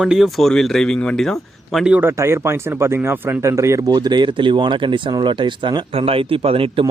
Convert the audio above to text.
வண்டியும் 4 wheel driving வண்டி தான். வண்டியோட டயர் பாயிண்ட்ஸ்னு பார்த்தீங்கன்னா front and rear both tyre தெளிவான கண்டிஷன் உள்ள டயர்ஸ் தாங்க. 2018.